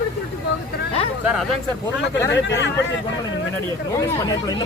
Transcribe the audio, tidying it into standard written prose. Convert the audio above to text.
Sir, அதாங்க sir, பொதுமக்களுக்கு தெரியப்படுத்திருக்கணும். நீங்க முன்னாடியே நோட்டீஸ் பண்ணிருக்கலாம். இந்த.